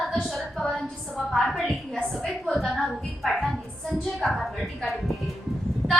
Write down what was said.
आता शरद पवारांची सभा पार पडली. या सभेत बोलताना रोहित पाटलांनी संजय काकांवर टीका टिप्पणी केली.